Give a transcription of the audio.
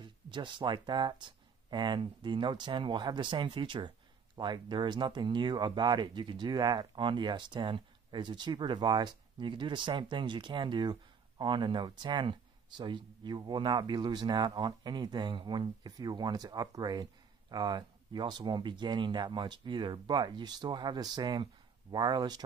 Just like that. And the Note 10 will have the same feature. Like, there is nothing new about it. You can do that on the S10. It's a cheaper device. You can do the same things you can do on the Note 10. So you will not be losing out on anything if you wanted to upgrade. You also won't be gaining that much either. But you still have the same wireless